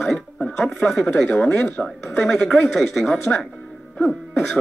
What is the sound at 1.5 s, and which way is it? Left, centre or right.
Speech, left.